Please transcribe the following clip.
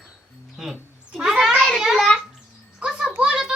ती दिसत नाही रे तुला? कसं बोलत.